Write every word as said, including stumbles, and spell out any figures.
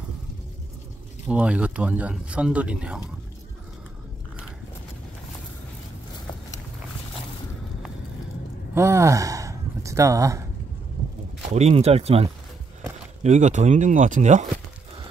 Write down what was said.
우와, 이것도 완전 선돌이네요. 와, 멋지다. 거리는 짧지만 여기가 더 힘든 것 같은데요?